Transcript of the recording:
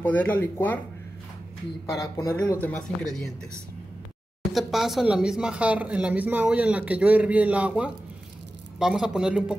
Poderla licuar y para ponerle los demás ingredientes. Siguiente paso, en la misma olla en la que yo herví el agua, vamos a ponerle un poco.